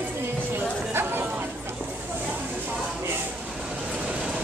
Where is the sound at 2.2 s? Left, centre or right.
Right.